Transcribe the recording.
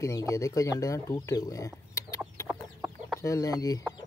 नहीं किया। देखो, ये अंडे ना टूटे हुए हैं। चलें जी।